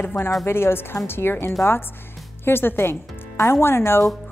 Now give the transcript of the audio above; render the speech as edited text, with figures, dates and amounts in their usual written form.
When our videos come to your inbox. Here's the thing. I want to know